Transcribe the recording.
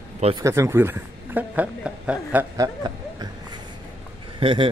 Pode ficar tranquila.